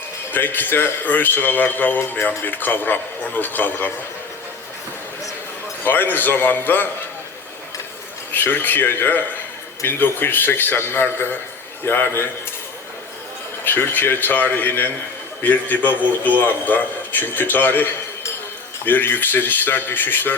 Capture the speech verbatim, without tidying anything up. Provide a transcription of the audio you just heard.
Pek de ön sıralarda olmayan bir kavram, onur kavramı. Aynı zamanda Türkiye'de bin dokuz yüz seksenlerde, yani Türkiye tarihinin bir dibe vurduğu anda, çünkü tarih bir yükselişler düşüşler.